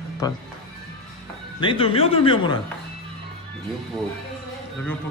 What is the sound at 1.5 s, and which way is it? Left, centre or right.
A man's voice, centre.